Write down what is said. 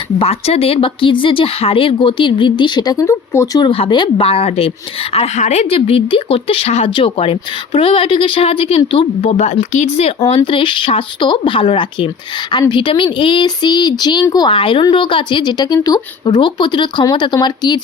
বাচ্চাদের বা কিডসদের যে হাড়ের গতির বৃদ্ধি সেটা কিন্তু প্রচুরভাবে বাড়ে, আর হাড়ের যে বৃদ্ধি করতে সাহায্যও করে। প্রোবায়োটিকের সাহায্যে কিন্তু কিডসদের অন্ত্রের স্বাস্থ্য ভালো রাখে। আর vitamin A, C, zinc O iron রোগ আছে, যেটা কিন্তু রোগ প্রতিরোধ ক্ষমতা তোমার কিডস।